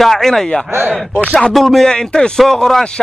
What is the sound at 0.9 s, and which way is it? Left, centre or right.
Speech, right.